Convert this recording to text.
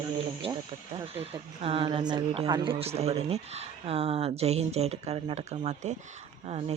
ಹೇಳಕ್ಕೆ ಇಷ್ಟಪಡ್ತಾ ನನ್ನ ವಿಡಿಯೋನ ಮುಗಿಸ್ತಾ ಇದ್ದೀನಿ. ಜೈ ಹಿಂದ್, ಜೈ ಕರ್ನಾಟಕ ಮಾತೆ.